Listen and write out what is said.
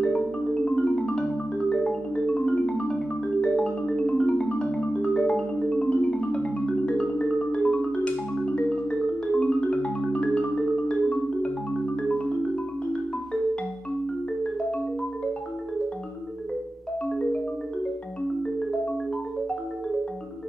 (no speech)